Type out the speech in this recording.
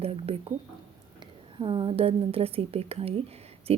ಇದಾಗಬೇಕು. ಅದಾದ ನಂತರ ಸೀಬೆಕಾಯಿ.